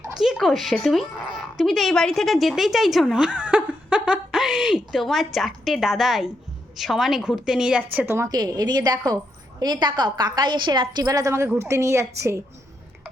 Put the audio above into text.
কি করছো তুমি? তুমি তো এই বাড়ি থেকে যেতেই চাইছো না। তোমার চারটে দাদাই সমানে ঘুরতে নিয়ে যাচ্ছে তোমাকে। এদিকে দেখো, এদিকে তাকাও, কাকাই এসে রাত্রিবেলা তোমাকে ঘুরতে নিয়ে যাচ্ছে।